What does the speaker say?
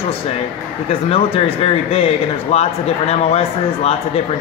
Say, because the military is very big and there's lots of different MOSs, lots of different